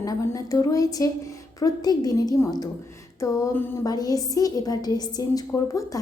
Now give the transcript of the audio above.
রান্নাবান্না তো রয়েছে প্রত্যেক দিনেরই মতো। তো বাড়ি এসেছি, এবার ড্রেস চেঞ্জ করব।